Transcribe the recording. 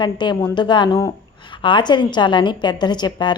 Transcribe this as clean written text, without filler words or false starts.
కంటే ముందుగాను ఆచరించాలని పెద్దలు చెప్పారు.